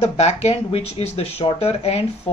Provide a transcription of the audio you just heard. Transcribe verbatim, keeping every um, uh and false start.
The back end, which is the shorter end.